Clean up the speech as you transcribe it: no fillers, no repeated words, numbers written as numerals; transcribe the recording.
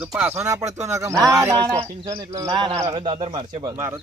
તો પાછો ના પડતો ના કે ના, ના, ના. શોખીન છે ને એટલે ના, ના, તમારે દાદર મારશે પાછો. મારો.